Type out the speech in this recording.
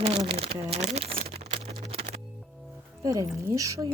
Мелений перець, перемішую.